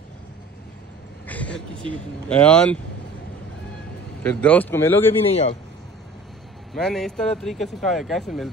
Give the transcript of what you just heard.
अयान, फिर दोस्त को मिलोगे भी नहीं आप? मैंने इस तरह तरीके से कहा है, कैसे मिलते?